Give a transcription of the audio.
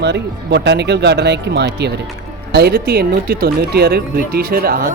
മാറി ബൊട്ടാനിക്കൽ ഗാർഡനാക്കി മാറ്റിയവർ. 1896 ബ്രിട്ടീഷുകാർ.